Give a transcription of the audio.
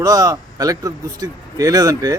కూడా కలెక్టర్ దృష్టికి తేలేదంటే.